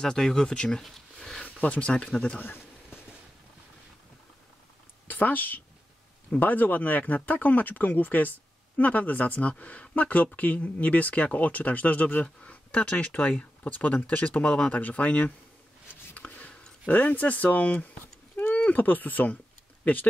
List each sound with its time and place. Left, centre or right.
0.0 s speech: centre
1.6 s speech: left
5.0 s speech: left
15.9 s a sound: left
18.5 s speech: left